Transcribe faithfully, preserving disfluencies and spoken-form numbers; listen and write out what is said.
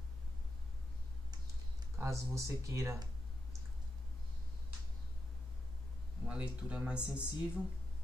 Caso você queira uma leitura mais sensível.